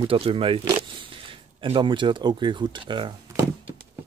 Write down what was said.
Moet dat weer mee. En dan moet je dat ook weer goed.